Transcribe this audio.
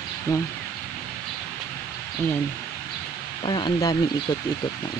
No? Ayan. Parang ang daming ikot-ikot ng